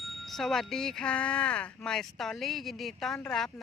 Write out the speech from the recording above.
สวัสดีค่ะ My Story ยินดีต้อนรับ